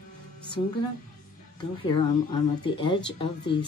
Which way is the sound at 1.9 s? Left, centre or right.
Centre.